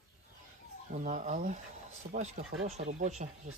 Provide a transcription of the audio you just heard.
Вона, але собачка хороша, робоча, вже.